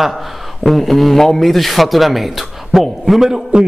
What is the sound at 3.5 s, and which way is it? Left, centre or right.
Music, right.